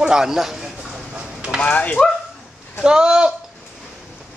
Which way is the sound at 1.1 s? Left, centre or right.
Right.